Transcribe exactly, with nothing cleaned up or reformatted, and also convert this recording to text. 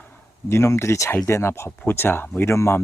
니놈들이 잘 되나 보자 뭐 이런 마음.